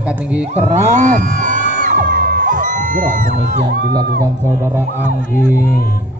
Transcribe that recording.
Tinggi keras. Gerak smash yang dilakukan saudara Anggi.